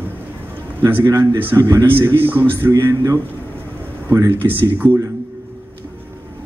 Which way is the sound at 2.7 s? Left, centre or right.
Right.